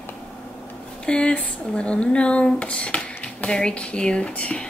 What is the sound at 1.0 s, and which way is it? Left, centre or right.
Speech, centre.